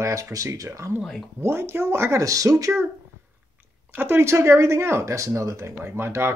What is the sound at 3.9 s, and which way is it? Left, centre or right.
Speech, right.